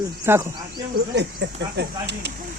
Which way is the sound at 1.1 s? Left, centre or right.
Right.